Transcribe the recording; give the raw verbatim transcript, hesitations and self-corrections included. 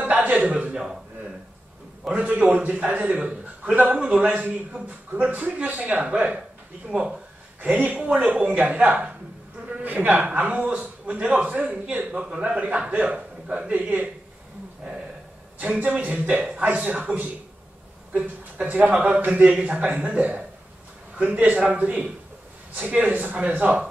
따져야 되거든요. 네. 어느 쪽이 옳은지를 따져야 되거든요. 그러다 보면 논란이 생기고 그, 그걸 풀기 위해서 생겨난 거예요. 이게 뭐 괜히 꼬으려고 꼬은 게 아니라 그러니까 아무 문제가 없으면 이게 논란거리가 안 돼요. 그러니까 근데 이게 에, 쟁점이 될 때 다 있어요, 가끔씩. 그, 아까 제가 아까 근대 얘기를 잠깐 했는데 근대 사람들이 세계를 해석하면서.